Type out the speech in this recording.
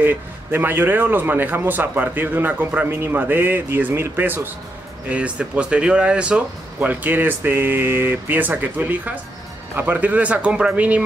De mayoreo los manejamos a partir de una compra mínima de 10,000 pesos. Posterior a eso, cualquier pieza que tú elijas, a partir de esa compra mínima.